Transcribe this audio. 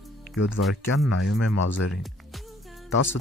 7 վայրկյան նայում է մազերին։ 10։